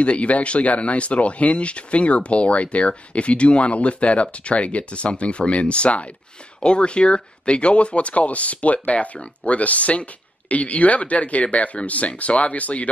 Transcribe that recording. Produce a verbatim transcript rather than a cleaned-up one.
That you've actually got a nice little hinged finger pull right there if you do want to lift that up to try to get to something from inside. Over here, they go with what's called a split bathroom, where the sink, you have a dedicated bathroom sink, so obviously you don't